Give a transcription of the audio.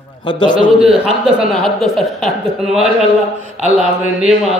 কথা বলতে হাদ্দাসানা হাদ্দাসানা হাদ্দাসানা, মাশাআল্লাহ, আল্লাহ আপনার নেমা।